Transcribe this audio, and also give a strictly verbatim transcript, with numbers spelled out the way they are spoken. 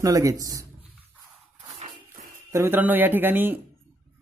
लगेच. तर मित्रांनो, या ठिकाणी.